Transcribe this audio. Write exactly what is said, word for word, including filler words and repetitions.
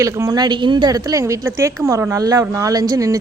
முன்னாடி இந்த இடத்துல எங்கள் வீட்டில் தேக்கு மரம் நல்லா ஒரு நாலஞ்சு நின்று.